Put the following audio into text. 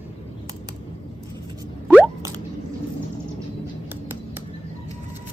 (no speech)